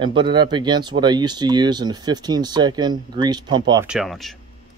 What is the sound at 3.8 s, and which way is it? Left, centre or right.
Speech, centre.